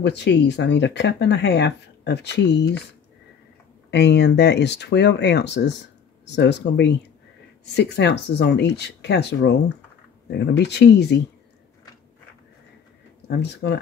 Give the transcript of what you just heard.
With cheese, I need a cup and a half of cheese, and that is 12 ounces. So it's going to be 6 ounces on each casserole. They're going to be cheesy. I'm just going to